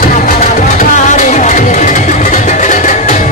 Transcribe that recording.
Rama Rama Hare Hare.